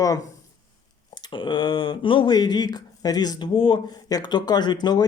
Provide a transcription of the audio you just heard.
Новий рік, Різдво, як то кажуть, новорічні.